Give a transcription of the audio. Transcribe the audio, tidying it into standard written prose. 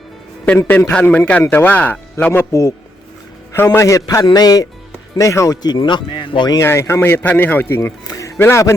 เป็นพันธุ์เหมือนกัน แต่ว่าเรามาปลูก เฮามาเฮ็ดพันธุ์ในเฮาจริงเนาะ แม่น บอกง่ายๆเฮามาเฮ็ดพันธุ์ในเฮาจริง เวลาเพิ่น